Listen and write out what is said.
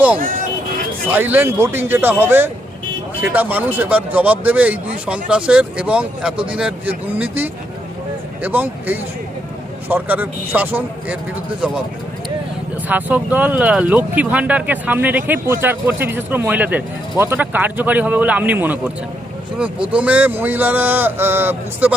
এবং silent voting যেটা হবে সেটা মানুষ এবার জবাব দেবে এই দুই সন্ত্রাসের এবং এতদিনের যে দুর্নীতি এবং এই সরকারের কুশাসন, এর বিরুদ্ধে জবাব দেবে। শাসক দল লক্ষ্মী ভাণ্ডারকে সামনে রেখেই প্রচার করছে, বিশেষ করে মহিলাদের, কতটা কার্যকারী হবে বলে আপনি মনে করছেন? শুনুন, প্রথমে মহিলারা বুঝতে